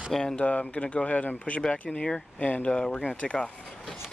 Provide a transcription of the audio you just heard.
And I'm going to go ahead and push it back in here, and we're going to take off.